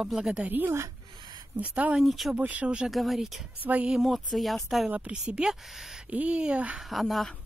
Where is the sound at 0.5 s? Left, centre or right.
Right.